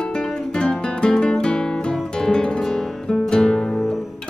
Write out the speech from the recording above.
(no speech)